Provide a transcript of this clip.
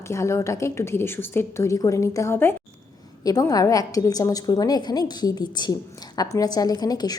হালুয়াটাকে একটু ধীরে সুস্থে তৈরি করে নিতে হবে। এবং আরও 1 টেবিল চামচ পরিমাণে এখানে ঘি দিচ্ছি। আপনারা চাইলে এখানে কেশর।